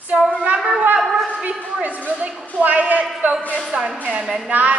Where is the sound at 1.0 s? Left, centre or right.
Centre.